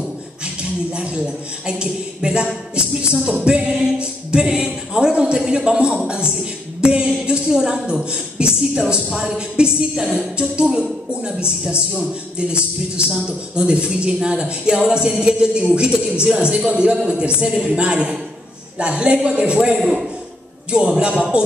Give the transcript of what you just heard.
Hay que anhelarla, hay que, ¿verdad? Espíritu Santo, ven, ven. Ahora cuando termine vamos a decir, ven, yo estoy orando, visita a los padres, visítanos. Yo tuve una visitación del Espíritu Santo donde fui llenada. Y ahora sí entiendo el dibujito que me hicieron hacer cuando iba como en tercero de primaria. Las lenguas de fuego. Yo hablaba.